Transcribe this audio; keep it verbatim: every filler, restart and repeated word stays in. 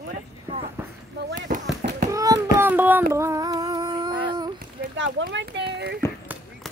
What if it pops? But when it pops, Boom, boom, boom, boom. There's got one right there.